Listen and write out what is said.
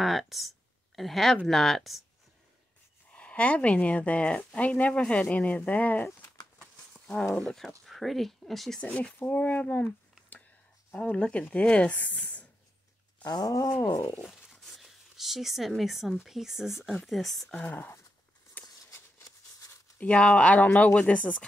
And have not have any of that. I ain't never had any of that. Oh, look how pretty. And she sent me 4 of them. Oh, look at this. Oh, she sent me some pieces of this. Y'all, I don't know what this is.